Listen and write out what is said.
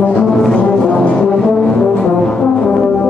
(no speech)